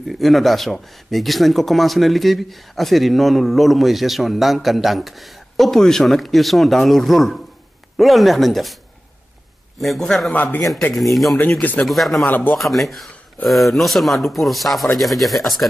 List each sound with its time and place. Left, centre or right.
0.0 s speech: centre
9.8 s speech: centre
10.3 s a man's voice: left
11.0 s speech: centre
12.3 s a man's voice: left
12.5 s speech: centre